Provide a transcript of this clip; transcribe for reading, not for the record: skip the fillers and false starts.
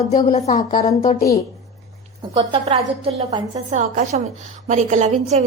ఉద్యోగుల సహకారంతో కొత్త ప్రాజెక్టుల్లో పనిచేసే అవకాశం మరి ఇక లభించే.